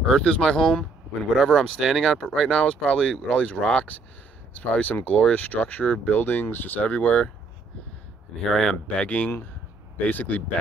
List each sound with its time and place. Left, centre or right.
0.0 s speech: centre
2.5 s speech: centre
8.5 s speech: centre
8.8 s speech: centre